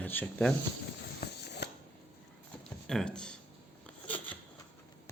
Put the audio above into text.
Gerçekten. Evet.